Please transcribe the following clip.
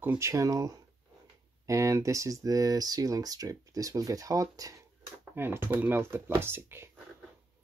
Channel, and this is the sealing strip. This will get hot and it will melt the plastic.